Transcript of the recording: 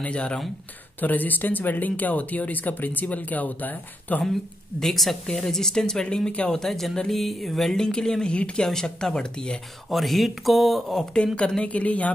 जा रहा हूँ। तो रेजिस्टेंस वेल्डिंग क्या होती है और इसका प्रिंसिपल क्या होता है, तो हम देख सकते हैं रेजिस्टेंस वेल्डिंग में क्या होता है। जनरली वेल्डिंग के लिए हमें हीट की आवश्यकता पड़ती है और हीट को ऑब्टेन करने के लिए यहाँ।